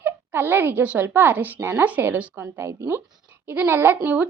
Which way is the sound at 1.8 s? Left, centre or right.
Right.